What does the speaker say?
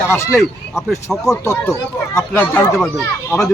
আসলেই আপনি সকল তথ্য আপনারা জানতে পারবেন। আমাদের।